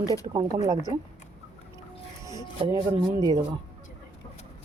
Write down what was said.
নুনটা একটু কম কম লাগছে, তাই জন্য একটু নুন দিয়ে দেবো।